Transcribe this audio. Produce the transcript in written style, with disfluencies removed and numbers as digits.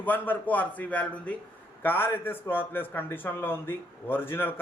వరకు RC valid ఉంది. Car అయితే స్క్రాచ్లెస్ కండిషన్లో ఉంది. ఒరిజినల్.